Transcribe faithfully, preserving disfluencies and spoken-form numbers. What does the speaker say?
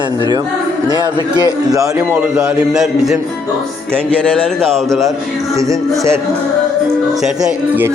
Değerlendiriyorum. Ne yazık ki zalim oğlu zalimler bizim tencereleri de aldılar. Sizin set sete geç.